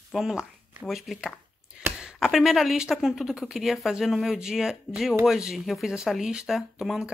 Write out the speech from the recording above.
Vamos lá, eu vou explicar. A primeira lista com tudo que eu queria fazer no meu dia de hoje. Eu fiz essa lista tomando